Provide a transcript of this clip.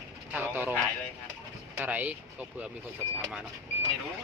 ถ้าต่อรอง ขายเลยครับ เท่าไหร่ก็เผื่อมีคนสอบถามมาเนาะ ไม่รู้